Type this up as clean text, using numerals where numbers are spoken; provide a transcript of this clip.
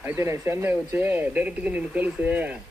అయితే నేను చెన్నై వచ్చి డైరెక్ట్గా నిన్ను కలిసి.